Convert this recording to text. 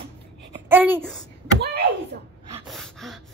Anyways.